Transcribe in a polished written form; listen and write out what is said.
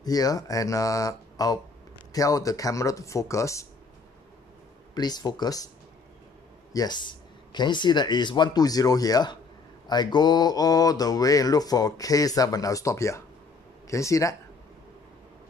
Here, and I'll tell the camera to focus. Please focus. Yes. Can you see that it is 120 here? I go all the way and look for K7. I'll stop here. Can you see that?